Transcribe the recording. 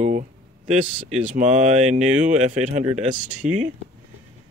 This is my new F800 ST.